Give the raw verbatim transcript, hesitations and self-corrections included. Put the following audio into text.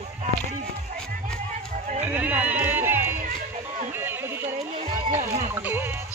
બધું કરાવી.